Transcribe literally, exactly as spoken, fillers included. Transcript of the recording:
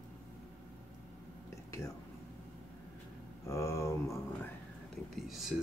Get out. Oh my. I think these scissors.